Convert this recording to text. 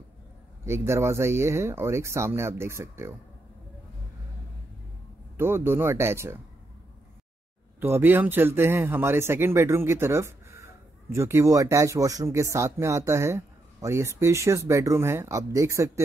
एक दरवाज़ा ये है और एक सामने आप देख सकते हो, तो दोनों अटैच है। तो अभी हम चलते हैं हमारे सेकंड बेडरूम की तरफ, जो कि वो अटैच वॉशरूम के साथ में आता है और ये स्पेशियस बेडरूम है, आप देख सकते।